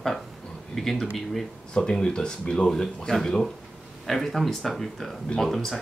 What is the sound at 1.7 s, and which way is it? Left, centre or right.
Speech, centre.